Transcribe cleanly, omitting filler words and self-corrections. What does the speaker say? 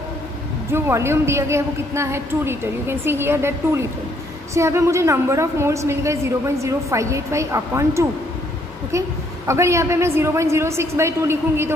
जो वॉल्यूम दिया गया है वो कितना है? 2 litre. You can see here that 2 litre. So यहाँ पे मुझे number of moles मिल गए 0.0585 upon 2. Okay, अगर यहाँ पे मैं 0.06 by 2 लिखूंगी तो।